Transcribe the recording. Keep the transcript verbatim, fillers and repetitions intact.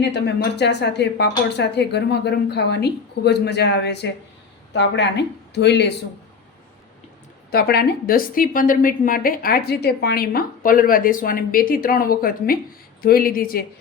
તમે મરચાં સાથે, પાપડ સાથે ગરમા ગરમ ખાવાની ખૂબ જ મજા આવે છે. તો આપણે આને ધોઈ લેશું. તો આપણે આને દસથી પંદર મિનિટ માટે આ જ રીતે પાણીમાં પલળવા દેશું. અને બેથી ત્રણ વખત મેં ધોઈ લીધી છે.